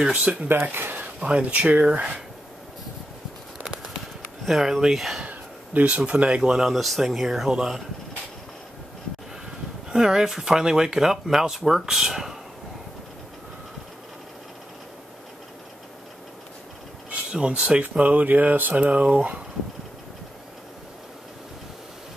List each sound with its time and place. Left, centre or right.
0.1 s speech: right
0.5 s speech: right
1.0 s speech: right
4.5 s speech: centre
5.2 s a sound: right
5.9 s speech: right
6.5 s speech: centre
9.8 s speech: centre
17.3 s speech: centre